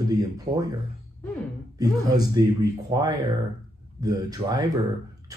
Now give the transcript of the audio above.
The employer, because they require the driver.